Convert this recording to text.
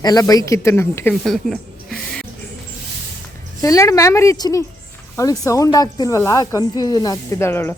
ಎಲ್ಲ ಬೈಕ್ ಇತ್ತು ನಮ್ಮ ಟೈಮಲ್ಲೂ. ಸೊ ಇಲ್ಲ ನೋಡಿ ಮ್ಯಾಮರಿ ಇಚ್ಚಿನಿ. ಅವಳಿಗೆ ಸೌಂಡ್ ಆಗ್ತಿಲ್ವಲ್ಲ, ಕನ್ಫ್ಯೂಷನ್ ಆಗ್ತಿದ್ದಾಳೆ ಅವಳು.